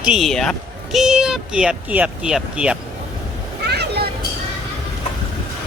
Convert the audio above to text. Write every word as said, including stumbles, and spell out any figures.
เกียบเกียบเกียบเกียบเกียบเกียบ